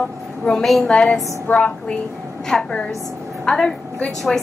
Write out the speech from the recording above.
romaine lettuce, broccoli, peppers. Other good choices.